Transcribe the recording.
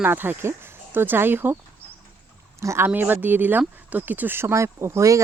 না থাকে। তো যাই হোক, আমি এবার দিয়ে দিলাম। তো কিছু সময় হয়ে।